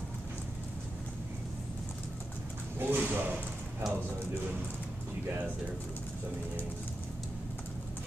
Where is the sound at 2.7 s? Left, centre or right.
Right.